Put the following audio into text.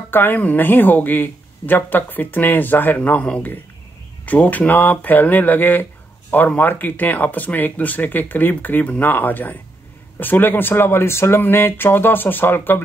कायम नहीं होगी जब तक फितने ज़ाहिर ना होंगे, झूठ ना फैलने लगे और मार्केटें आपस में एक दूसरे के करीब करीब ना आ जाएं। रसूल अकरम सल्लल्लाहु अलैहि वसल्लम ने 1400 साल कबल।